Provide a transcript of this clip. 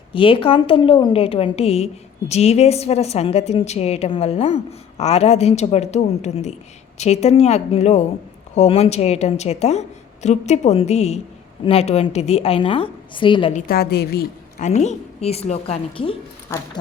ఏకాంతంలో ఉండేటువంటి జీవేశ్వర సంగతిని చేయటం వల్ల ఆరాధించబడుతూ ఉంటుంది. చైతన్యాగ్నిలో హోమం చేయటం చేత తృప్తి పొందినటువంటిది అయిన శ్రీ లలితాదేవి అని ఈ శ్లోకానికి అర్థం.